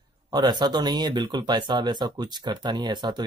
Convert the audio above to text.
और ऐसा तो नहीं है बिल्कुल पैसा वैसा कुछ करता नहीं है, ऐसा तो।